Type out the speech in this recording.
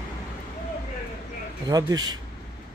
Radiš.